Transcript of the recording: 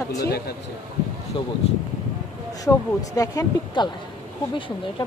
দেখাচ্ছি সবুজ, সবুজ দেখেন পিক কালার, খুবই সুন্দর। এটা।